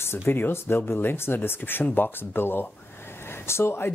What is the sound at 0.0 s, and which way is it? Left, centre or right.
Speech, left.